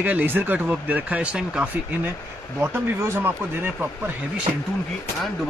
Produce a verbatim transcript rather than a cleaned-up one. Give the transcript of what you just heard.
Laser cut work दे रखा है, इस टाइम काफी इन है। बॉटम भी व्यूअर्स हम आपको दे रहे हैं प्रॉपर हैवी शेंटून की एंड।